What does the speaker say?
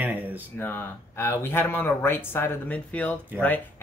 Is. Nah. We had him on the right side of the midfield, right?